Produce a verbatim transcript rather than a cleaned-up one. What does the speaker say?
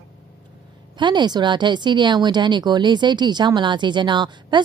ဖမ်းတယ်ဆိုတာထက် စီဒီအမ်ဝန်ထမ်းတွေကို လေဆိပ်ထိရောက်မလာစေချင်တော့ ပတ်